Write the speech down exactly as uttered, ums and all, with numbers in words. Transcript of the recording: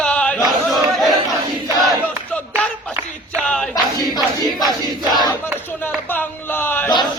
চাই। দর্শকদের ফাঁসি চাই। দর্শকদের ফাঁসি চাই। ফাঁসি, ফাঁসি, ফাঁসি চাই। আমার সোনার বাংলায়।